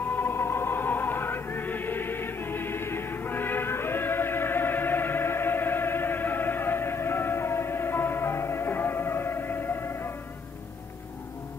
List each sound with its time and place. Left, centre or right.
0.0 s music: left